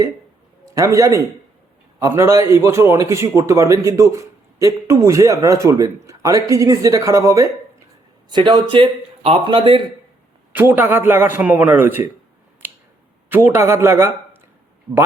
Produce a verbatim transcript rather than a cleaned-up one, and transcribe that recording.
হ্যাঁ, আমি জানি আপনারা এই বছর অনেক কিছুই করতে পারবেন, কিন্তু একটু বুঝে আপনারা চলবেন। আরেকটি জিনিস যেটা খারাপ হবে সেটা হচ্ছে আপনাদের চোট আঘাত লাগার সম্ভাবনা রয়েছে। চোট আঘাত লাগা।